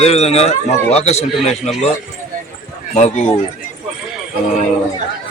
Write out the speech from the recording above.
అదేవిధంగా మాకు వాకర్స్ ఇంటర్నేషనల్లో మాకు.